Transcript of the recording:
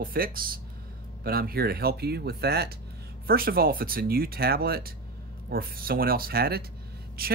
Fix, but I'm here to help you with that. First of all, if it's a new tablet or if someone else had it, check.